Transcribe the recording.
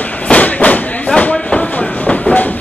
That white purple.